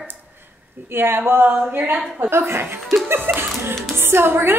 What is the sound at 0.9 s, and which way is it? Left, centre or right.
A woman's voice, right.